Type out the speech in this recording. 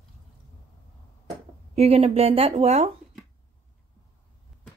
You're going to blend that well.